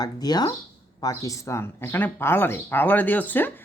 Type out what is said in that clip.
দিয়া পাকিস্তান। এখানে পার্লারে দিয়ে হচ্ছে।